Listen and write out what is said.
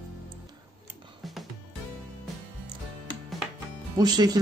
Bu şekilde.